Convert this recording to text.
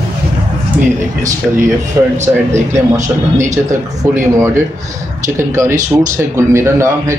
ये देखिए इसका ये फ्रंट साइड देख लें, माशाल्लाह नीचे तक fully embroidered chikankari suits है। गुलमीरा नाम है।